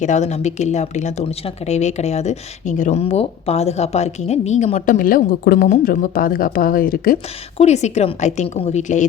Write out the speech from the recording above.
ஏதாவது நம்பிக்கை இல்லை அப்படிலாம் தோணுச்சுன்னா கிடையவே கிடையாது. நீங்கள் ரொம்ப பாதுகாப்பாக இருக்கீங்க. நீங்கள் மட்டும் இல்லை, உங்கள் குடும்பமும் ரொம்ப பாதுகாப்பாக இருக்குது. கூடிய சீக்கிரம் I think உங்கள் வீட்டில்.